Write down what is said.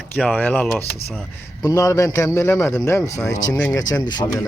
Ya helal olsun sana. Bunları ben tembihlemedim değil mi sana? İçinden geçen düşünceler.